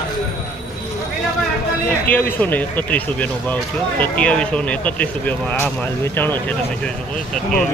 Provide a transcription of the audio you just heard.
2731 રૂપિયાનો ભાવ થયો. 2731 રૂપિયામાં આ માલ વેચાણો છે. તમે જોઈ શકો છો.